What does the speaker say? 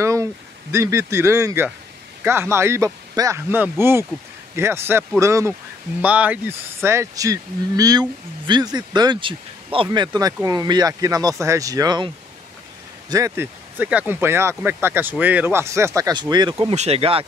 De Ibitiranga, Carnaíba, Pernambuco, que recebe por ano mais de 7 mil visitantes, movimentando a economia aqui na nossa região. Gente, você quer acompanhar como é que tá a cachoeira, o acesso da cachoeira, como chegar?